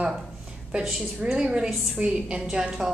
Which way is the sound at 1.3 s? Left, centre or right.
Centre.